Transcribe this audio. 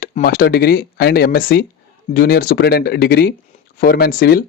Master degree and MSc, junior superintendent degree, foreman civil.